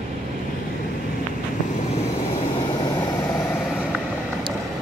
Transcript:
(no speech)